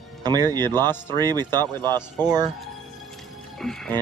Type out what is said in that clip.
How many? You'd lost 3. We thought we lost 4.